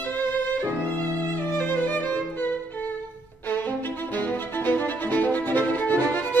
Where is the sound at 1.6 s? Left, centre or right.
Left.